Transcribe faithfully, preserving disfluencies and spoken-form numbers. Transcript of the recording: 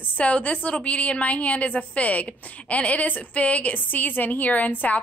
So this little beauty in my hand is a fig, and it is fig season here in South